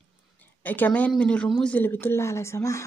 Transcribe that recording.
كمان من الرموز اللي بتدل على سماحة.